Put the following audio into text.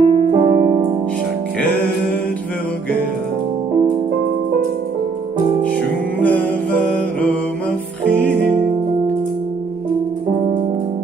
שקט ורוגע, שום דבר לא מפחיד.